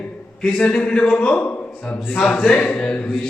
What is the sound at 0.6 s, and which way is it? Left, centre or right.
A man's voice, left.